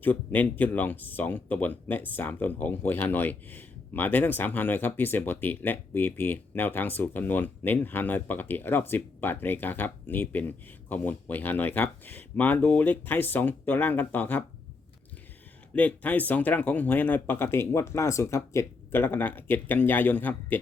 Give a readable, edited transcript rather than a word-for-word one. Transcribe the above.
ชุดเน้นชุดรอง 2 ตัวบนและ 3 ตัวของหวยฮานอย มาได้ทั้ง 3 ฮานอยครับพิเศษปกติและ VP แนวทางสูตรคำนวณเน้นฮานอยปกติรอบ 18นาฬิกาครับนี่เป็นข้อมูลหวยฮานอยครับ มาดูเลขท้าย 2 ตัวล่างกันต่อครับ เลขท้าย2ตัวล่างของหวยฮานอยปกติงวดล่าสุดครับ7กรกฎาคม7กันยายนครับ7